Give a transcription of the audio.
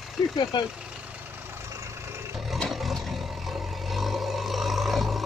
(no speech)